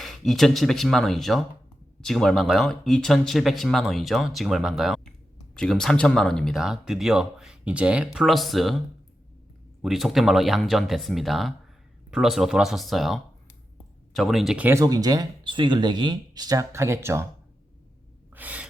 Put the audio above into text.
2,710만 원이죠. 지금 얼마인가요? 2,710만 원이죠. 지금 얼마인가요? 지금 3천만 원입니다. 드디어 이제 플러스, 우리 속된 말로 양전 됐습니다. 플러스로 돌아섰어요. 저분은 이제 계속 이제 수익을 내기 시작하겠죠.